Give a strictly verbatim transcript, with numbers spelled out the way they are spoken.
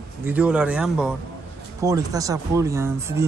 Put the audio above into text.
Videolari ham bor. Polik tashlab qo'yilgan.